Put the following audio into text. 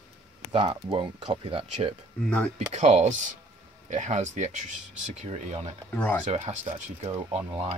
That won't copy that chip. No. Because it has the extra security on it. Right. So it has to actually go online.